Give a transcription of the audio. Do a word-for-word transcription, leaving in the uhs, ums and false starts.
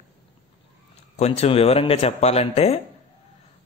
కొంచెం వివరంగా చెప్పాలంటే.